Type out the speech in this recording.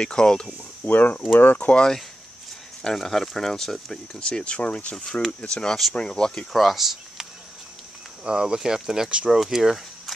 Called Wearaquai. I don't know how to pronounce it, but you can see it's forming some fruit. It's an offspring of Lucky Cross. Looking up the next row here,